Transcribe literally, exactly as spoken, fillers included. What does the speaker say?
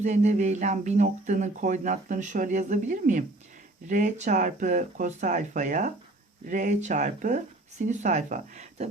Üzerinde verilen bir noktanın koordinatlarını şöyle yazabilir miyim? R çarpı kos alfaya R çarpı sinüs alfa. Tabii.